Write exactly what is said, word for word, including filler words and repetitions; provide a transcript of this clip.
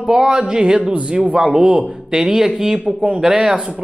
Pode reduzir o valor, teria que ir para o Congresso, para